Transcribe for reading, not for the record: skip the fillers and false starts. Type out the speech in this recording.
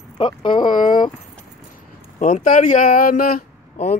Oh, oh. ¿Onta Ariana?